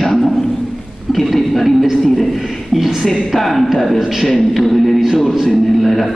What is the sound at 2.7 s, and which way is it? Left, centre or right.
A woman's voice, centre.